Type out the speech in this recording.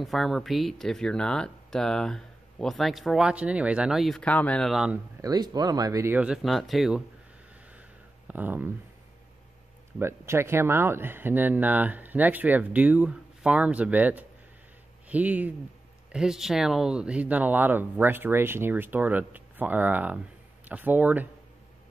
Farmer Pete. If you're not, well, thanks for watching anyways. I know you've commented on at least one of my videos, if not two. But check him out. And then next we have Dew Farms a Bit. His channel, he's done a lot of restoration. He restored a Ford.